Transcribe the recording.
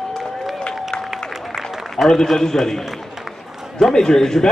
Are the judges ready? Drum major, is your